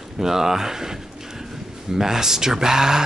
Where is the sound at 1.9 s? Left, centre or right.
Centre.